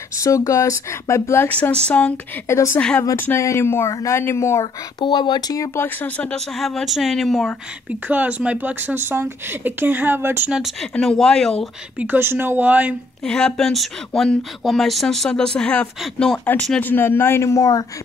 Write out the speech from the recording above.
So guys, my black Samsung, it doesn't have internet anymore. Not anymore. But why watching your black Samsung doesn't have internet anymore? Because my black Samsung, it can't have internet in a while. Because you know why? It happens when my Samsung doesn't have no internet in the night anymore.